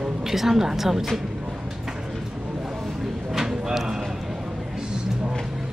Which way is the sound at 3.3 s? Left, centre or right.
Centre.